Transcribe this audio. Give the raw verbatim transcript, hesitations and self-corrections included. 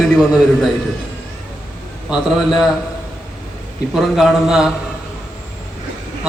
വേണ്ടി വന്നവരുണ്ടായിട്ടുണ്ട്. മാത്രമല്ല, ഇപ്പുറം കാണുന്ന.